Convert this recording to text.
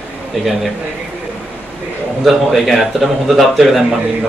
ඒ කියන්නේ හොඳ, ඒ කියන්නේ ඇත්තටම හොඳ තත්ත්වයක දැන් මං ඉන්නවා.